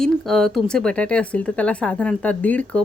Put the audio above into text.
3 तुमचे बटाटे असतील तर त्याला साधारणतः 1.5 कप.